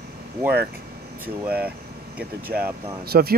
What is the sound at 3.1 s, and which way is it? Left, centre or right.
Speech, right.